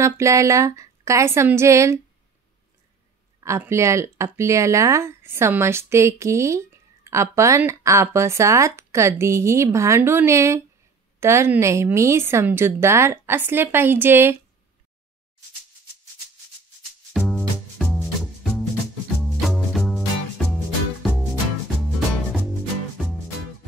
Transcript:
आपल्याला काय समजेल? आपल्याला समजते की आपण आपसात कधीही भांडू नये, तर नेहमी समजूतदार असले पाहिजे.